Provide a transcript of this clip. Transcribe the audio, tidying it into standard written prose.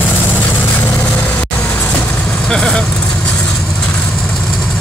(no speech)